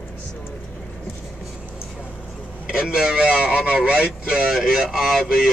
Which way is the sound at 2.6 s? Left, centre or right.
Centre.